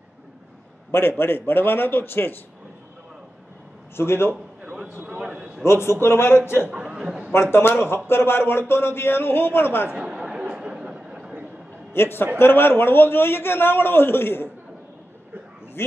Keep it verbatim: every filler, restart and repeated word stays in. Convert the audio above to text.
બળે બળે બળવાના તો છે જ. શું કીધું? રોજ શુક્રવાર જ છે, પણ તમારો હક્કરવાર વળતો નથી એનું હું પણ પાછું એક શક્કરવાર વળવો જોઈએ કે ના વળવો જોઈએ?